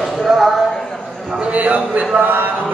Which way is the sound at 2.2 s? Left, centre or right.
Right.